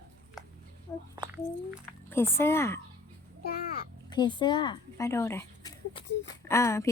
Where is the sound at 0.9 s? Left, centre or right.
Centre.